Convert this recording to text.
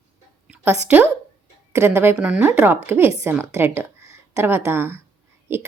First క్రింద వైపునున్న డ్రాప్కి వేసాము thread. తర్వాత.